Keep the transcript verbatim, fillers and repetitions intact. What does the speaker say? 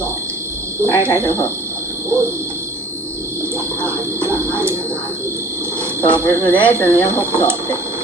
ขายขายเถอะ สอบเลยเด้แต่ยังหกสอบเลย.